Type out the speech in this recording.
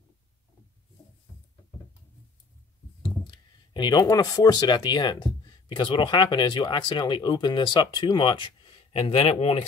And you don't want to force it at the end, because what will happen is you'll accidentally open this up too much, and then it won't